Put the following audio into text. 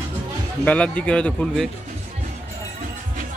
বেলার দিকে হয়তো খুলবে।